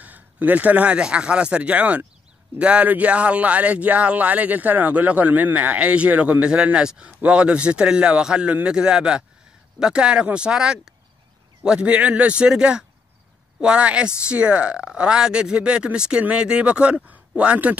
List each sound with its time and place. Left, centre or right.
0.0 s speech: right